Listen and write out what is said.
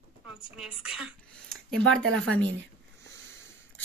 Mulțumesc. Din partea la familie.